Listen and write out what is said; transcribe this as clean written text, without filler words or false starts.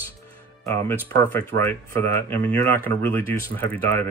It's perfect, right, for that. I mean, you're not going to really do some heavy diving.